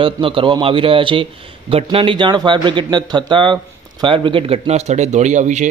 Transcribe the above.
પ્રયત્નો કરવામાં આવી રહ્યા છે. ઘટનાની જાણ ફાયર બ્રિગેડને થતાં ફાયર બ્રિગેડ ઘટના સ્થળે દોડી આવી છે.